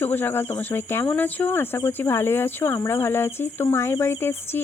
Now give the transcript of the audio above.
শুভ সকাল, তোমরা সবাই কেমন আছো? আশা করছি ভালোই আছো, আমরা ভালো আছি। তো মায়ের বাড়িতে এসেছি।